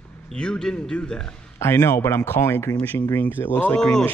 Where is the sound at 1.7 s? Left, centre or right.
Left.